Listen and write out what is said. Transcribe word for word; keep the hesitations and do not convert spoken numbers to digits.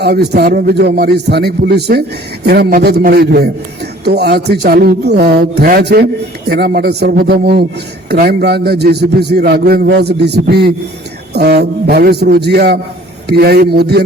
આ વિસ્તારમાં બી જો અમારી સ્થાનિક પોલીસ છે એને મદદ મળી જોઈએ તો આજથી ચાલુ અ, થયા છે. એના માટે સર્વપ્રથમ હું ક્રાઇમ બ્રાન્ચના જેસીપી શ્રી રાઘવેન્દ્ર વત્સ, ડીસીપી ભાવેશ રોજિયા, પીઆઈ મોદી.